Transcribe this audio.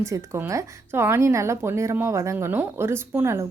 சேர்த்துக்கோங்க. So onion நல்லா பொன்னிறமாக வதங்கணும். ஒரு ஸ்பூன் அளவுக்கு.